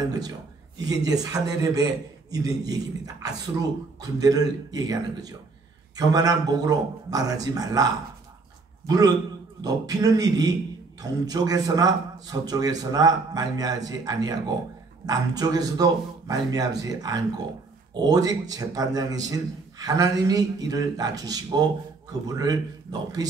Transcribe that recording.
거죠. 이게 이제 산헤립에 있는 얘기입니다. 앗수르 군대를 얘기하는 거죠. 교만한 목으로 말하지 말라. 무릇 높이는 일이 동쪽에서나 서쪽에서나 말미암지 아니하고 남쪽에서도 말미암지 않고 오직 재판장이신 하나님이 이를 낮추시고 그분을 높이시.